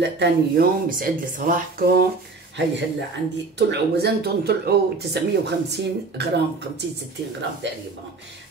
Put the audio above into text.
هلا تاني يوم يسعد لي صباحكم. هي هلا عندي طلعوا وزنتهم طلعوا 950 غرام، 50 60 غرام تقريبا.